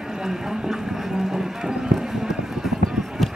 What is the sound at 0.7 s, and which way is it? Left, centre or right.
Clip-clop, centre.